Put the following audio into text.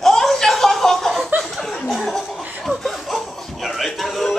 Oh, no! You all right there, little